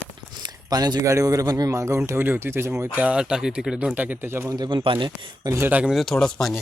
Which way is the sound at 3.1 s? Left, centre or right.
Centre.